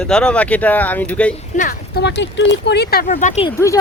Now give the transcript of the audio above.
ধরো বাকিটা আমি ঢুকাই। না, তোমাকে একটু ই করি, তারপর বাকি দুইজন।